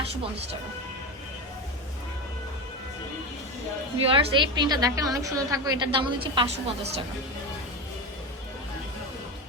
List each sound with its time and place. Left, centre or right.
0.0 s speech: centre
4.0 s a woman's voice: centre